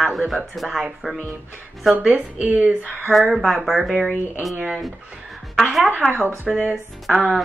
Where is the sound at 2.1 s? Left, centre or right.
Right.